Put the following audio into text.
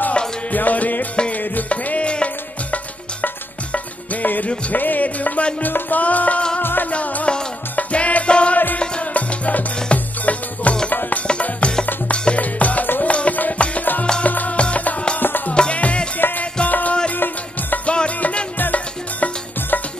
प्यारे फेर फेर फेर फेर मन माला। जय गौरी नंदन तुमको वंदन, तेरा रूप निराला। जय जय गौरी गौरी नंदन।